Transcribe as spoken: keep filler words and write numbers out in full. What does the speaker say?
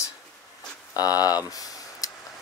Um,